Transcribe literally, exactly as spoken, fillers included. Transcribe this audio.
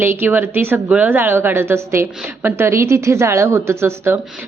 की वरती सगळं जाळं काढत असते, पण तरी तिथे जाळं होतच असतं.